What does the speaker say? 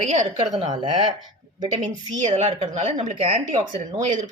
இருக்கிறதுனால, vitamin C அதெல்லாம் இருக்கிறதுனால நம்மளுக்கு ஆன்டி ஆக்சிடென்ட், நோய் எதிர்ப்பு.